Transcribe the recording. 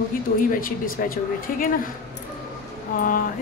होगी तो ही bedsheet dispatch होगी, ठीक है ना।